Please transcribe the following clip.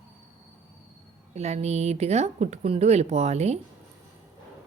ఇలా నీట్గా కుట్టుకుంటూ వెళ్ళిపోవాలి.